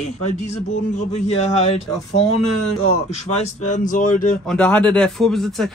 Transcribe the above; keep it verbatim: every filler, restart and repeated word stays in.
Weil diese Bodengruppe hier halt da vorne, ja, geschweißt werden sollte. Und da hatte der Vorbesitzer